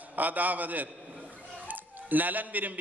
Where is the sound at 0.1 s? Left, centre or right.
Right.